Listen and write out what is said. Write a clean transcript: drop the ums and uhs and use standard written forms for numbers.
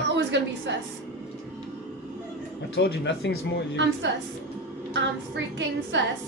Always gonna be fifth. I told you nothing's more. I'm fifth. I'm freaking fifth.